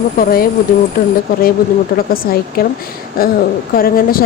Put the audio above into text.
കുറേ ബുദ്ധിമുട്ടുണ്ട്, കുറേ ബുദ്ധിമുട്ടുകളൊക്കെ സഹിക്കണം. കുരങ്ങന്റെ.